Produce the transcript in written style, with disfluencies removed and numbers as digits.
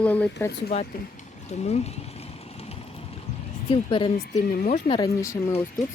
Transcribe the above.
Працювати, тому стіл перенести не можна. Раніше ми ось тут.